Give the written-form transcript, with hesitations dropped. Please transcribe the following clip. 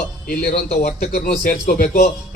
ಇಲ್ಲಿರುವಂಥ ವರ್ತಕರನ್ನು ಸೇರಿಸ್ಕೋಬೇಕು.